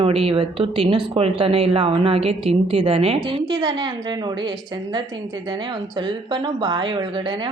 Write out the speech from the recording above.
ನೋಡಿ, ಇವತ್ತು ತಿನ್ನಿಸ್ಕೊಳ್ತಾನೆ ಇಲ್ಲ, ಅವನಾಗೆ ತಿಂತಿದ್ದಾನೆ. ತಿಂತಿದ್ದಾನೆ ಅಂದರೆ ನೋಡಿ ಎಷ್ಟು ಚೆಂದ ತಿಂತಿದ್ದಾನೆ. ಒಂದು ಸ್ವಲ್ಪನೂ ಬಾಯಿ ಒಳಗಡೆನೆ.